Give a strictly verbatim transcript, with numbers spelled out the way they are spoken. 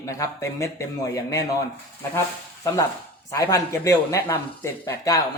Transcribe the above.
นะครับเต็มเม็ดเต็มหน่วยอย่างแน่นอนนะครับสำหรับสายพันธุ์เก็บเร็วแนะนำเจ็ดแปดเก้า